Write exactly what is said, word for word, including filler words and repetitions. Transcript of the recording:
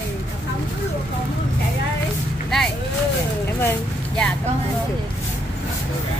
Đây. Cảm ơn. Dạ, cảm ơn.